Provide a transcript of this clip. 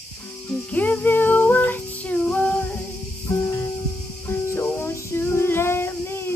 And give you what you want. So won't you let me?